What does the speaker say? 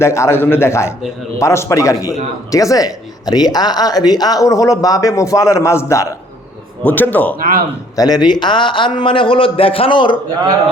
আরেকজনের দেখায়, পারস্পরিক আর কি, ঠিক আছে। রিয়া রিয়াউন হলো বাবে মুফালার মাসদার, বুঝছেন তো? তাহলে রিয়া আন মানে হলো দেখানোর।